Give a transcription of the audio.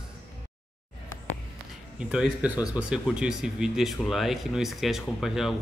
Então é isso, pessoal. Se você curtiu esse vídeo, deixa o like. Não esquece de compartilhar o